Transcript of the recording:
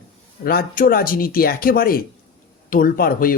রাজ্য রাজনীতি একেবারে তোলপাড় হয়ে।